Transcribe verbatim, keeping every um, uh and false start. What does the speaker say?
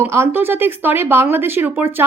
আন্তর্জাতিক স্তরে বাংলাদেশের উপর চাপ।